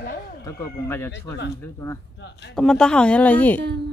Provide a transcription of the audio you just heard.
Có mà tao hỏi là gì?